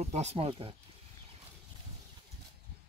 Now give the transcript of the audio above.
Дасмалка.